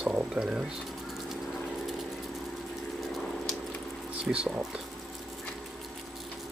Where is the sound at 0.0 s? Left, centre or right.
Centre.